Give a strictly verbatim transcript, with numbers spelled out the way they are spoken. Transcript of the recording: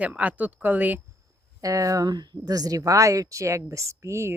А тут, коли е, дозрівають, чи якби спіють,